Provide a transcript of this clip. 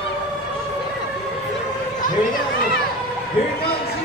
Here we go. Here he comes.